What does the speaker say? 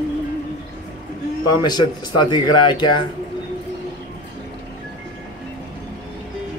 Πάμε στα τυγράκια.